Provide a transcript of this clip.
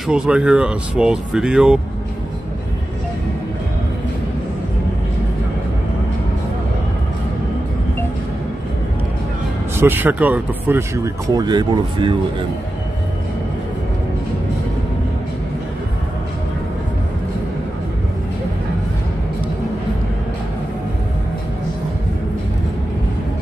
Controls right here as well as video. So let's check out if the footage you record you're able to view in.